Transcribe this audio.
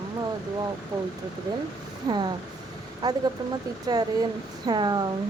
இதுவாக போயிட்டுருக்குது. அதுக்கப்புறமா திட்டுறாரு.